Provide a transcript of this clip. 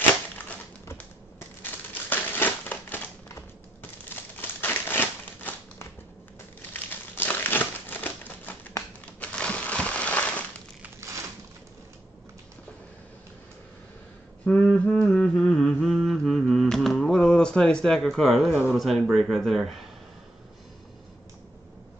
What a little tiny stack of cards. Look at that little tiny break right there.